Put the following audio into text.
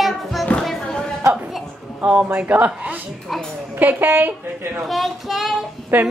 Oh my gosh. KK? KK.